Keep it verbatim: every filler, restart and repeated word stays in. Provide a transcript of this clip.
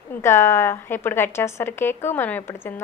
ఇంకా ఎప్పుడు కట్ చేస్తారు కేక్, మనం ఎప్పుడు తిందాం.